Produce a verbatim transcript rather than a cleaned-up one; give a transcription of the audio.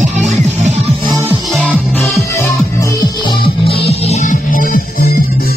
(no speech)